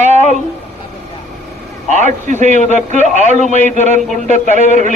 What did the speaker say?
ஆட்சி செய்வதற்கு ஆளுமை திறன் கொண்ட தலைவர்கள்.